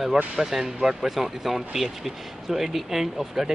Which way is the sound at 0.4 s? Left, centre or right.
Centre.